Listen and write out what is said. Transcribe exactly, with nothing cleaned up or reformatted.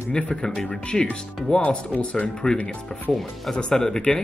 Significantly reduced whilst also improving its performance. As I said at the beginning,